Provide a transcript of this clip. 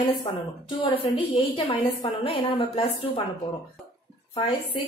Minus பண்ணணும். 2ஓட friend 8 minus பண்ணணும். ஏன்னா நம்ம +2 பண்ண போறோம். 5 6.